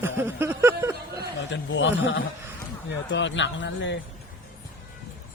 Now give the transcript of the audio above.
โดนจนบวมอะ เนี่ยตัวหนักทั้งนั้นเลย